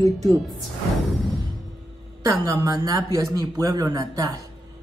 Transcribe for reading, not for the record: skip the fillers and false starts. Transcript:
YouTube. Tangamanapio es mi pueblo natal.